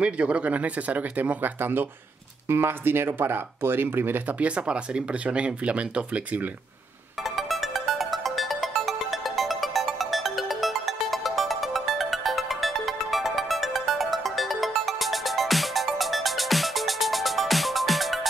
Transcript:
Yo creo que no es necesario que estemos gastando más dinero para poder imprimir esta pieza, para hacer impresiones en filamento flexible.